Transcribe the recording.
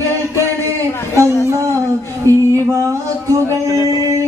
കേൾക്കണേ അല്ലാ ഈ വാക്കുകൾ.